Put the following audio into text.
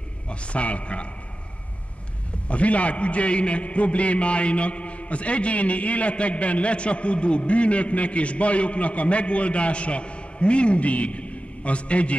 A szálkát. A világ ügyeinek, problémáinak, az egyéni életekben lecsapódó bűnöknek és bajoknak a megoldása mindig az egyéni.